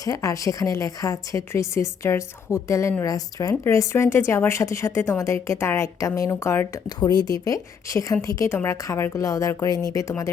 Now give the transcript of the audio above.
আর সেখানে লেখা আছে three sisters hotel and restaurant. রেস্টুরেন্টে যাওয়ার সাথে সাথে তোমাদেরকে তারা একটা মেনু কার্ড ধরিয়ে দিবে, সেখান থেকে তোমরা খাবারগুলো অর্ডার করে নিবে তোমাদের।